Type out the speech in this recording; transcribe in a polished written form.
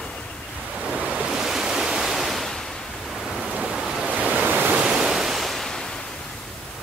(no speech)